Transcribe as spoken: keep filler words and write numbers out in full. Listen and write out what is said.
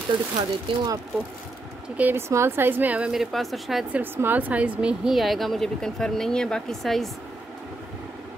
तो दिखा देती हूँ आपको, ठीक है। ये भी स्मॉल साइज़ में आया है मेरे पास और शायद सिर्फ स्मॉल साइज़ में ही आएगा, मुझे भी कंफर्म नहीं है। बाकी साइज़।